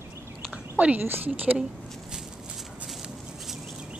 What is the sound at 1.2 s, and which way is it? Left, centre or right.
Speech, right.